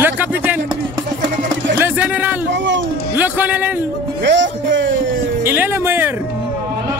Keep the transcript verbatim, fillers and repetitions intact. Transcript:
Le capitaine, le général, le colonel, il est le meilleur.